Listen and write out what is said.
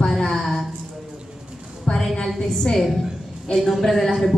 Para enaltecer el nombre de la República.